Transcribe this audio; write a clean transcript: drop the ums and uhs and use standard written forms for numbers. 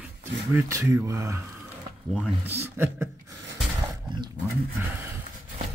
There were two wines. There's one.